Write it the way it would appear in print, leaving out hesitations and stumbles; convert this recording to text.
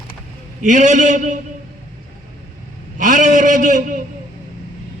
ఈరోజు 6వ రోజు.